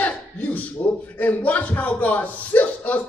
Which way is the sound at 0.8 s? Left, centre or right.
Left.